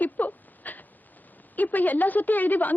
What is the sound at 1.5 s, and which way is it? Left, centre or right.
A woman's voice, left.